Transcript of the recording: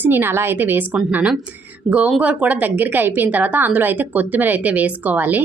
నేను అలా అయితే వేసుకుంటున్నాను. గోంగూర కూడా దగ్గరికి అయిపోయిన తర్వాత అందులో అయితే కొత్తిమీర అయితే వేసుకోవాలి.